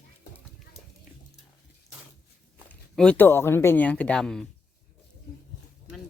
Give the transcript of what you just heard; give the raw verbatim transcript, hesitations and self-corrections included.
อุ้ยตัวออกมันเป็นหยังคือดำ มัน